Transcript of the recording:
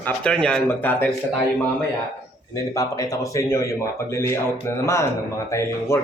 After nyan, magtatiles na tayo mamaya. And then ipapakita ko sa inyo yung mga pagle-layout na naman ng mga tiling work.